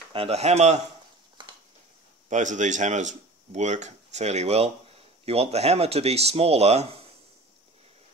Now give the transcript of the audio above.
And a hammer, both of these hammers work fairly well. You want the hammer to be smaller.